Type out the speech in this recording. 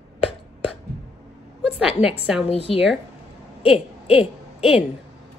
P, P. What's that next sound we hear? I, in.